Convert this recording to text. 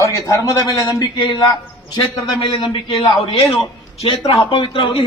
ಅವರಿಗೆ ಧರ್ಮದ ಮೇಲೆ ನಂಬಿಕೆ ಇಲ್ಲ, ಕ್ಷೇತ್ರದ ಮೇಲೆ ನಂಬಿಕೆ ಇಲ್ಲ. ಅವ್ರು ಏನು ಕ್ಷೇತ್ರ ಅಪವಿತ್ರವಾಗಿ.